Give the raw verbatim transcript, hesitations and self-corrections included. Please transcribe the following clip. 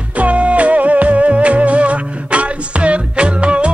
Four. I said hello.